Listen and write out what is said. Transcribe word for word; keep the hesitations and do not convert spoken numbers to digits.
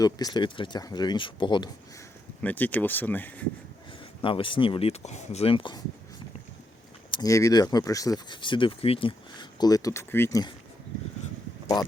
Після відкриття вже в іншу погоду. Не тільки восени, навесні, влітку, взимку. Є відео, як ми прийшли сюди в квітні, коли тут в квітні падало.